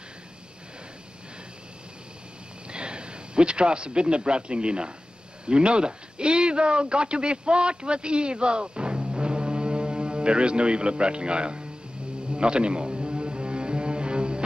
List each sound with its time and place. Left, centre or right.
2.7 s a man's voice: right
12.3 s music: right